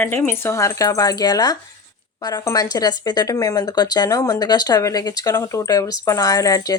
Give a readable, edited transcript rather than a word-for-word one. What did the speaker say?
అండి, మీ సుహారిక భాగ్యాల మరొక మంచి రెసిపీతోటి మేము ముందుకు వచ్చాను. ముందుగా స్టవ్ వెలిగించుకొని ఒక 2 table spoon oil add.